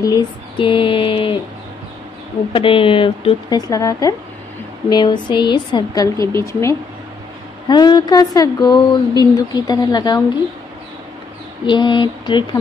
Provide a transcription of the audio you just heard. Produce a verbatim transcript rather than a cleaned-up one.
के ऊपर टूथपेस्ट लगाकर मैं उसे ये सर्कल के बीच में हल्का सा गोल बिंदु की तरह लगाऊंगी। यह ट्रिक।